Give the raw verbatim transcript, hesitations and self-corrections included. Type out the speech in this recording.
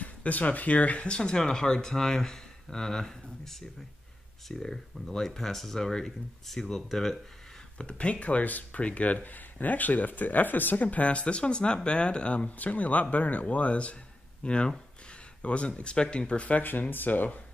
This one up here, this one's having a hard time. Uh, let me see if I see there. When the light passes over it, you can see the little divot. But the paint color is pretty good. And actually, after, after the second pass, this one's not bad. Um, certainly a lot better than it was. You know, I wasn't expecting perfection, so.